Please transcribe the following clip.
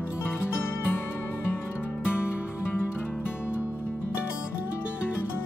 (no speech)